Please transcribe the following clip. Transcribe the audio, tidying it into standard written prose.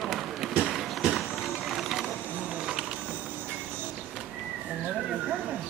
Onlara yeter mi?